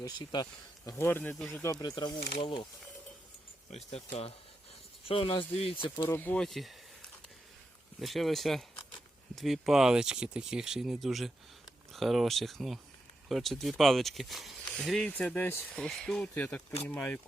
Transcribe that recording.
Защита горне дуже добре траву в валок. Ось така. Що у нас, дивіться, по роботі? Лишилося дві палички таких, ще й не дуже хороших. Ну, коротше, дві палички. Гріється десь ось тут, я так розумію.